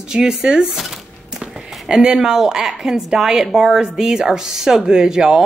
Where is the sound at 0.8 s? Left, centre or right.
Centre.